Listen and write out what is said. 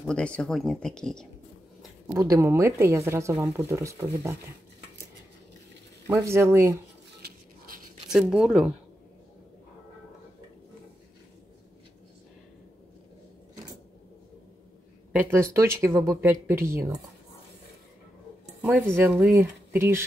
Буде сьогодні такий. Будемо мити, я зразу вам буду розповідати. Ми взяли цибулю, 5 листочків або 5 пір'їнок. Ми взяли трішки.